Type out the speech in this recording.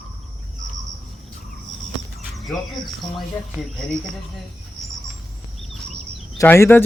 যত সময় যাচ্ছে ভ্যারিগেটেড চাহিদা।